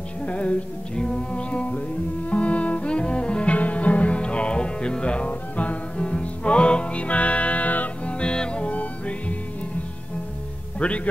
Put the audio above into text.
Has the tunes he plays. Talking about my Smoky Mountain memories. Pretty